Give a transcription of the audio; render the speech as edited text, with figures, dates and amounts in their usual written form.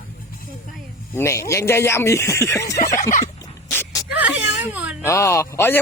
แน่ ยังจะย้ำอีก ยังไม่หมด อ๋อ อ๋อ ยัง